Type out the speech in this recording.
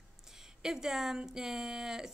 If the